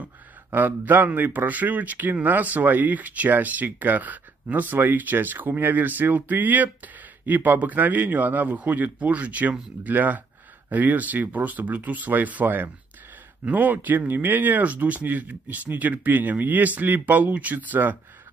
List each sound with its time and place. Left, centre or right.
0.0 s speech: right